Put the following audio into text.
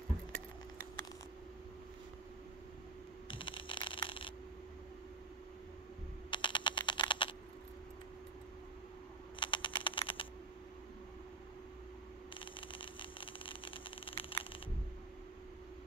(no speech)